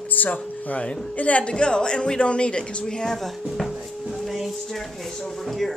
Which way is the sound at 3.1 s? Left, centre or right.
Centre.